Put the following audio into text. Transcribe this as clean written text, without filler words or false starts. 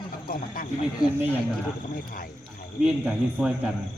อยู่ในกลุ่มในหยังนั่นล่ะ เวียนก็เฮ็ดซอยกัน